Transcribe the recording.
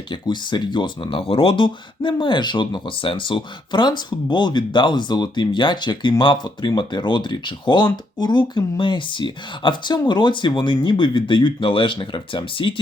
Якусь серйозну нагороду, не має жодного сенсу. Франс Футбол віддали золотий м'яч, який мав отримати Родрі чи Холланд, у руки Месі. А в цьому році вони ніби віддають належне гравцям Сіті.